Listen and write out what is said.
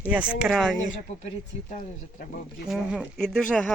Яскраві. Вони вже поперецвітали, вже треба обрізати. Угу. І дуже